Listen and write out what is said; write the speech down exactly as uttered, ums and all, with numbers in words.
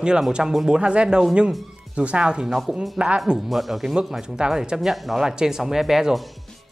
Như là một trăm bốn mươi bốn héc đâu, nhưng dù sao thì nó cũng đã đủ mượt ở cái mức mà chúng ta có thể chấp nhận, đó là trên sáu mươi ép pê ét rồi.